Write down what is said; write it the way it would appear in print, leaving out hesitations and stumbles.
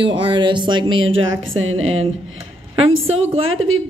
Artists like me and Jackson, and I'm so glad to be